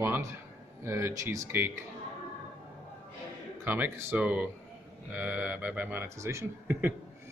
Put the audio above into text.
Want a cheesecake comic, so bye bye monetization.